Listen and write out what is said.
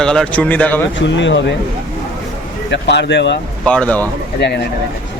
Colour চুন্নি দেখাবে। চুন্নি হবে, এটা পার দেওয়া। পাড় দেওয়া। দেখেন, এটা দেখাচ্ছি।